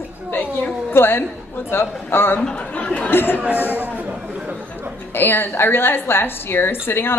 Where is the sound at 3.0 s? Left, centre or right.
Left.